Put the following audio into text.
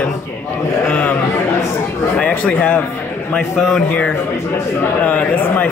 I actually have my phone here. This is my